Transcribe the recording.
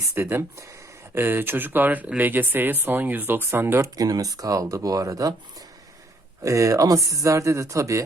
İstedim. Çocuklar, LGS'ye son 194 günümüz kaldı bu arada. Ama sizlerde de tabii.